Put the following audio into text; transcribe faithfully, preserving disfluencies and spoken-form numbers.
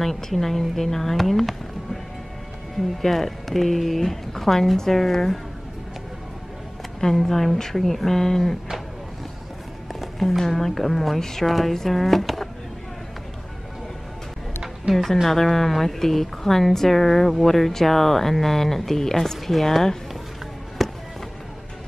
nineteen ninety-nine. You get the cleanser, enzyme treatment, and then like a moisturizer. Here's another one with the cleanser, water gel, and then the S P F.